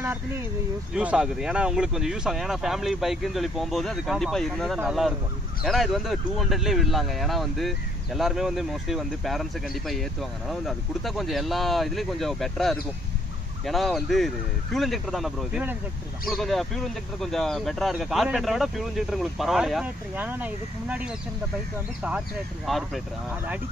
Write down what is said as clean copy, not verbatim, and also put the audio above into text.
நேரத்துலயும் இது யூஸ் ஆகுது. ஏன்னா உங்களுக்கு கொஞ்சம் யூஸ் ஆகும். ஏன்னா ஃபேமிலி பைக்குன்னு சொல்லி போகும்போது அது கண்டிப்பா இருந்தால் தான் நல்லா இருக்கும். ஏன்னா இது வந்து 200லேயே விடலாங்க. ஏன்னா வந்து எல்லாருமே வந்து மோஸ்ட்லி வந்து பேரண்ட்ஸை கண்டிப்பாக ஏற்றுவாங்க. அதனால வந்து அது கொடுத்தா கொஞ்சம் எல்லா இதுலேயும் கொஞ்சம் பெட்டராக இருக்கும். ஏன்னா வந்து இது ஃபியூல் இன்ஜெக்டர் தானே ப்ரோ? இது ஃபியூல் இன்ஜெக்டர் தான். உங்களுக்கு கொஞ்சம் ஃபியூல் இன்ஜெக்டர் கொஞ்சம் பெட்டரா இருக்கு. கார்பரேட்டரை விட ஃபியூல் இன்ஜெக்டர் உங்களுக்கு பரவாயில்லையா? ஏன்னா நான் இதுக்கு முன்னாடி வச்சிருந்த பைக் வந்து கார்பரேட்டர் தான். கார்பரேட்டர். அது.